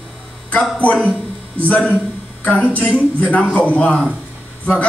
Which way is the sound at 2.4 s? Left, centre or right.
Left.